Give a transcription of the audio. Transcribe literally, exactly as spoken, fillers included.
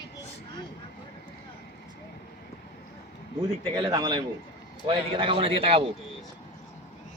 দুই দিক থেকে গেলে ঝামেলা হইব। ওই এদিকে তাকাবো না এদিকে তাকাবো।